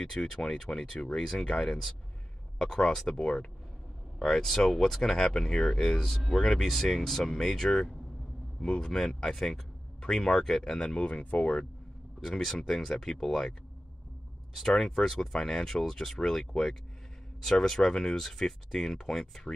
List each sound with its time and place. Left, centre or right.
0.0 s speech: centre
1.6 s speech: centre
4.2 s speech: centre
6.3 s speech: centre
10.8 s speech: left
12.2 s speech: centre
12.5 s speech: centre
14.6 s speech: centre